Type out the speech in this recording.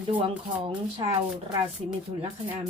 ดวงของชาวราศีเมถุนลัคนา